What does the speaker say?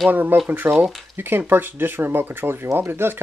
One remote control. You can purchase additional remote controls if you want, but it does come